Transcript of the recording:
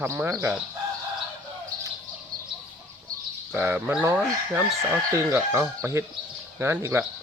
ค่ำมาก็มานอน ยามเช้าตื่นก็ เอ้า ไปเฮ็ดงานอีกละ